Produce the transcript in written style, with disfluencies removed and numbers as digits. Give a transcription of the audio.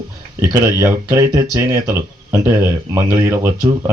ఇక్కడ ఎక్కడైతే చేనేతలు అంటే మంగళగిరి అవ్వచ్చు.